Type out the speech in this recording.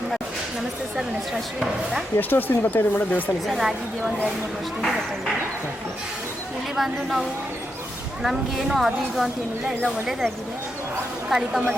ನಮಸ್ತೆ ಸರ್, ನನ್ನ ಹೆಸರು ಅಶ್ವಿನಿ ಅಂತ. ಎಷ್ಟು ವರ್ಷದಿಂದ ಬರ್ತಾ ಮೇಡಮ್ ದೇವಸ್ಥಾನಕ್ಕೆ? ಸರ್, ಆಗಿದೆ ಒಂದು 2-3 ವರ್ಷದಿಂದ ಬರ್ತಾ ಇದ್ದೀವಿ. ಇಲ್ಲಿ ಬಂದು ನಾವು ನಮಗೇನು ಅದು ಇದು ಅಂತ ಏನಿಲ್ಲ, ಎಲ್ಲ ಒಳ್ಳೇದಾಗಿದೆ. ಕಾಳಿಕಾಂಬ.